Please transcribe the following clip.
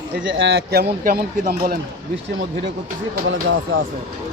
এই যে কেমন কেমন কি দাম বলেন? বৃষ্টির মধ্যে ভিডিও করতেছি, কপালে যা আছে আছে।